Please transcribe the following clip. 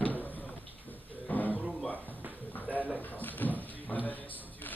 Kurum var, dernek aslında. We have an institution.